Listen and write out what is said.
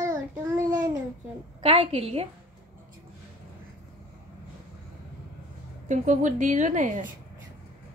काय के लिए? तुमको बुद्धि जो नहीं है।